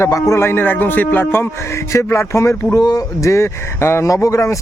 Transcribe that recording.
বাঁকুড়া লাইনের একদম সেই প্ল্যাটফর্ম, সেই প্ল্যাটফর্মের পুরো যে নবগ্রাম।